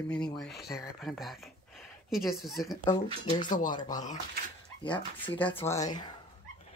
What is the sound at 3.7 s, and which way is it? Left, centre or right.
Speech, centre.